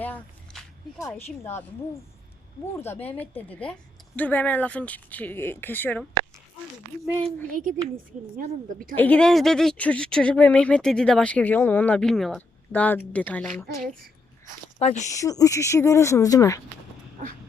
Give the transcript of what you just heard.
Ya hikaye şimdi abi bu burada Mehmet dede de. Dur, ben hemen lafını kesiyorum. Abi bu Ege Deniz'in yanında bir tane. Ege Deniz dediği çocuk çocuk ve Mehmet dediği de başka bir şey. Oğlum, onlar bilmiyorlar. Daha detaylı anlat. Evet. Bak, şu üç ışığı görüyorsunuz değil mi?